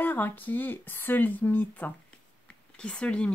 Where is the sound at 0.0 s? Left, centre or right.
Left.